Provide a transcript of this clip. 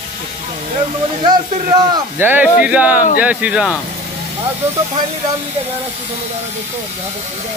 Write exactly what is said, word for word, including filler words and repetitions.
जय श्री राम, जय श्री राम, जय श्री राम। आज दोस्तों फाइनली राम जी का गाना शूट होने जा रहा है दोस्तों, और यहाँ पर पूजा।